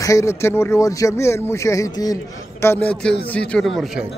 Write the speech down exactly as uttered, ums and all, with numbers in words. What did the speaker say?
خير تنوريوها لجميع المشاهدين قناة زيتون مرجان.